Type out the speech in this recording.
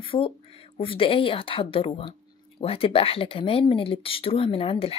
فوق، وفي دقايق هتحضروها وهتبقى أحلى كمان من اللي بتشتروها من عند.